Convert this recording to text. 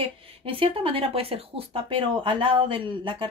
En cierta manera puede ser justa, pero al lado de la carta.